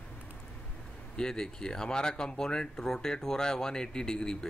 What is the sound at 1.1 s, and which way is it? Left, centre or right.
Speech, centre.